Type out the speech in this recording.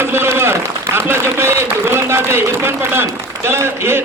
बरोबर आपला जो काही गोलंदाज आहे इरफान पठाण, त्याला हे.